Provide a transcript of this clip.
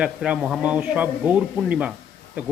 যাত্রা মহামহোৎসব গৌর পূর্ণিমা। তো।